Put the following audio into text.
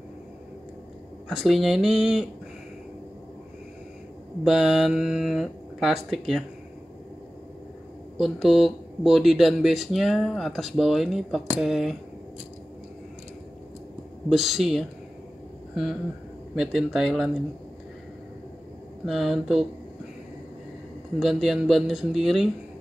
Aslinya ini ban plastik ya. Untuk body dan base-nya atas bawah ini pakai besi ya. Made in Thailand ini. Nah, untuk penggantian bannya sendiri.